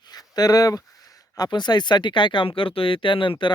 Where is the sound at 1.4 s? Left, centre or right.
Left.